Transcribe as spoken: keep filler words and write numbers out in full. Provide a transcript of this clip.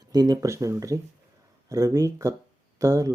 ಹದಿನೈದನೇ ಪ್ರಶ್ನೆ ನೋಡ್ರಿ, ರವಿ ಕತ್ತಲ.